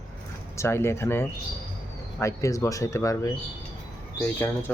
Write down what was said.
চাইলে এখানে আইপিএস বসাইতে পারবে। তো এই কারণে।